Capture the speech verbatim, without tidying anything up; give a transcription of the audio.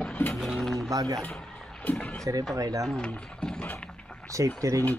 Yung baga. X-ray pa kailangan. Safety rin yung